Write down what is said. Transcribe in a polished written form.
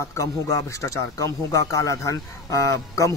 कम होगा, भ्रष्टाचार कम होगा, काला धन कम।